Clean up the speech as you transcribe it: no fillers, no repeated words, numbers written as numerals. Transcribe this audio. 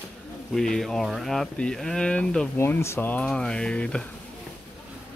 We are at the end of one side.